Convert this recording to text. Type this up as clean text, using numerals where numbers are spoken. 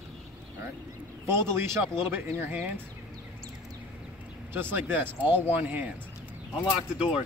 All right. Fold the leash up a little bit in your hand. Just like this, all one hand. Unlock the door.